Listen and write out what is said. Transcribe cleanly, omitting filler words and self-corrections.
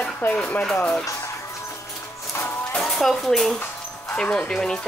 To play with my dogs. Hopefully they won't do anything.